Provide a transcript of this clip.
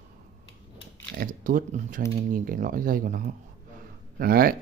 Em sẽ tuốt cho anh em nhìn cái lõi dây của nó. Đấy.